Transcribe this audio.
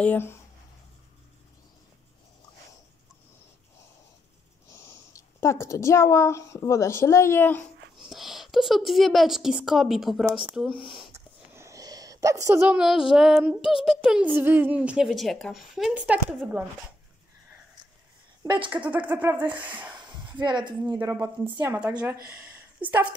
Tak to działa, woda się leje. To są dwie beczki z Kobi po prostu. Tak wsadzone, że tu zbytnio nic z nich nie wycieka. Więc tak to wygląda. Beczka to tak naprawdę wiele tu w niej do roboty nic nie ma, także zostawcie.